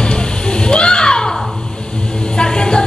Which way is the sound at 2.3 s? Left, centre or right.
Centre.